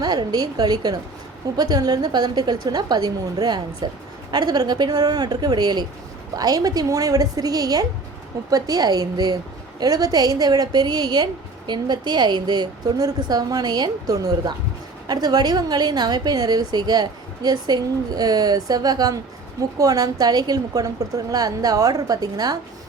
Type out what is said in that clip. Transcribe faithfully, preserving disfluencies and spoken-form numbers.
ரெண்டையும் கழிக்கணும். முப்பத்தி ஒன்றுலேருந்து பதினெட்டு கழிச்சோன்னா பதிமூன்று ஆன்சர். அடுத்து பாருங்கள், பின்வருவனவற்றுக்கு விடையளி. ஐம்பத்தி மூணை விட சிறிய எண் முப்பத்தி ஐந்து, எழுபத்தி ஐந்தை விட பெரிய எண் எண்பத்தி ஐந்து, தொண்ணூறுக்கு சமமான எண் தொண்ணூறு தான். அடுத்து வடிவங்களின் அமைப்பை நிறைவு செய்க. இங்கே செங் செவ்வகம், முக்கோணம், தலைகீழ் முக்கோணம் கொடுத்துருக்காங்களா? அந்த ஆர்டர் பார்த்தீங்கன்னா.